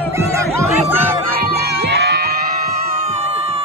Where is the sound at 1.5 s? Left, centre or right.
Right.